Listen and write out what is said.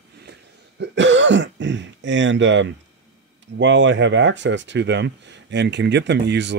And while I have access to them and can get them easily,